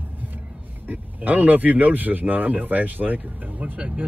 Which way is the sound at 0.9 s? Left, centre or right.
Right.